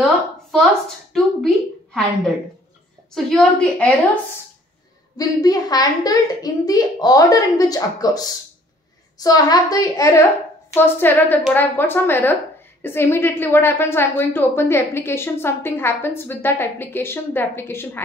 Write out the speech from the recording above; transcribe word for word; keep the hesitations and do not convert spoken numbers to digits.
The first to be handled. So here the errors will be handled in the order in which occurs. So I have the error, first error that what I've got some error is immediately what happens, I'm going to open the application, something happens with that application, the application